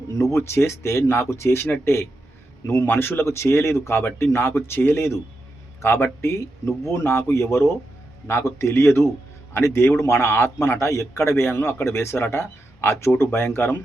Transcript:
నువ్వు చేస్తే నాకు చేసినట్టే, నువ్వు మనుషులకు చేయలేదు కాబట్టి నాకు చేయలేదు, కాబట్టి నువ్వు నాకు ఎవరో నాకు తెలియదు అని దేవుడు మన ఆత్మనట ఎక్కడ వేయాలనో అక్కడ వేశారట. ఆ చోటు భయంకరం.